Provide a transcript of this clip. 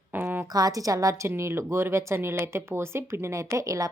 కాచి చల్లార్చిన నీళ్ళు, గోరువెచ్చని నీళ్ళు అయితే పోసి పిండిని అయితే ఇలా.